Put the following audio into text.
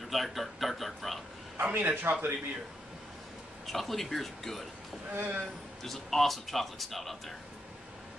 They're dark, dark, dark, dark brown. I mean a chocolatey beer. Chocolatey beers are good. There's an awesome chocolate stout out there.